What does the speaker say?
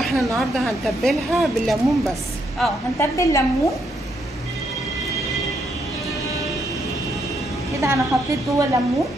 إحنا النهارده هنتبلها بالليمون بس. هنتبل ليمون كده. أنا حطيت جوه ليمون.